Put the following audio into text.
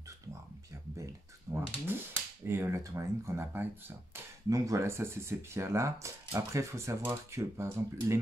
Toute noire, une pierre belle, toute noire. Et la tourmaline qu'on n'a pas et tout ça. Donc voilà, ça c'est ces pierres-là. Après, il faut savoir que, par exemple, les